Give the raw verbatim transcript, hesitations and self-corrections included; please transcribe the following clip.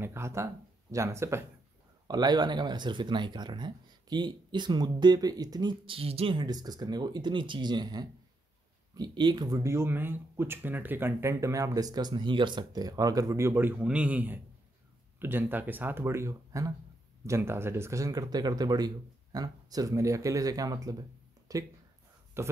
कहा था जाने से पहले। और लाइव आने का मेरा सिर्फ इतना ही कारण है कि इस मुद्दे पे इतनी चीज़ें हैं डिस्कस करने को, इतनी चीज़ें हैं कि एक वीडियो में कुछ मिनट के कंटेंट में आप डिस्कस नहीं कर सकते। और अगर वीडियो बड़ी होनी ही है तो जनता के साथ बड़ी हो, है ना, जनता से डिस्कशन करते करते बड़ी हो, है ना, सिर्फ मेरे अकेले से क्या मतलब है, ठीक। तो।